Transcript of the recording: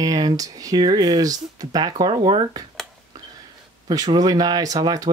And here is the back artwork. Looks really nice. I like the